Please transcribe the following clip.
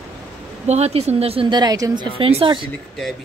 बहुत ही सुंदर सुंदर आइटम्स है फ्रेंड्स। और सिल्क टैबी।